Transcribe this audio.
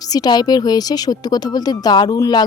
টাইপের হয়েছে, সত্যি কথা বলতে দারুণ।